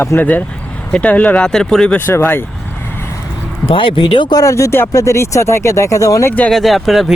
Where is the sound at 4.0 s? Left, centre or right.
Left.